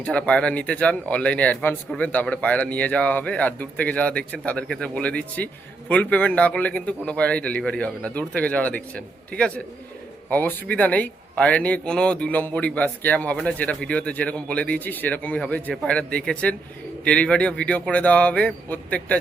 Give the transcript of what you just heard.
যারা পায়রা নিতে চান অনলাইনে অ্যাডভান্স করবেন, তারপরে পায়রা নিয়ে যাওয়া হবে। আর দূর থেকে যারা দেখছেন তাদের ক্ষেত্রে বলে দিচ্ছি, ফুল পেমেন্ট না করলে কিন্তু কোনো পায়রাই ডেলিভারি হবে না, দূর থেকে যারা দেখছেন, ঠিক আছে? অসুবিধা নেই, পায়রা নিয়ে কোনো দু নম্বরই বা স্ক্যাম হবে না। যেটা ভিডিওতে যেরকম বলে দিয়েছি সেরকমই হবে। যে পায়রা দেখেছেন ডেলিভারিও ভিডিও করে দেওয়া হবে প্রত্যেকটা।